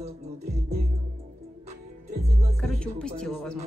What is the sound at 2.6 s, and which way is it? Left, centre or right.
Speech, centre.